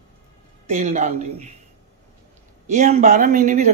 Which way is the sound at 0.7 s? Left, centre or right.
Right.